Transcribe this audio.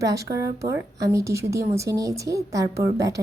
Brush করার পর আমি টিস্যু দিয়ে মুছে নিয়েছি। তারপর ব্যাটার।